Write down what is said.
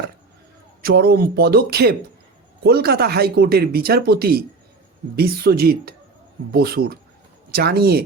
চরম পদক্ষেপ কলকাতা হাইকোর্টের বিচারপতি বিশ্বজিৎ বসুর, জানিয়ে।